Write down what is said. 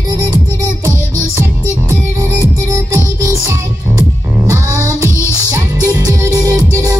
Baby shark, do do do do do, baby shark. Mommy shark, do do do do do.